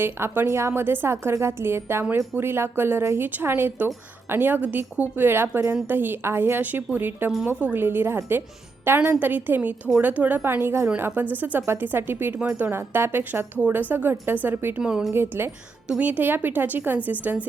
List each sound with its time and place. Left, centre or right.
0.0 s a woman's voice: right
14.8 s speech: centre
15.1 s speech: right
15.9 s a woman's voice: right